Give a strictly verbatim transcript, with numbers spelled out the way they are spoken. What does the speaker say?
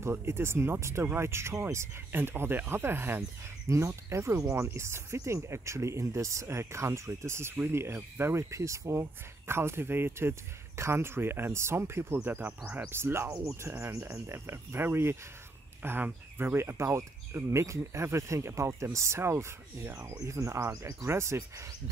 It is not the right choice. And on the other hand, not everyone is fitting actually in this uh, country. This is really a very peaceful, cultivated country, and some people that are perhaps loud and, and very, um, very about making everything about themselves, you know, even are aggressive.